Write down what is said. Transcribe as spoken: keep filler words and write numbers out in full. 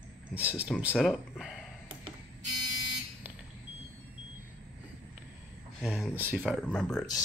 And system setup. And let's see if I remember its